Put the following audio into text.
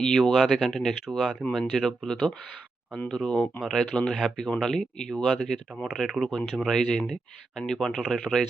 ఈ ఉగాది కంటే నెక్స్ట్ ఉగాది మంచి డబ్బులతో అందరూ మా రైతులందరూ హ్యాపీగా ఉండాలి. ఈ ఉగాదికి అయితే టమాటా రేటు కూడా కొంచెం రైజ్ అయింది. అన్ని పంటల రేట్లు రైజ్.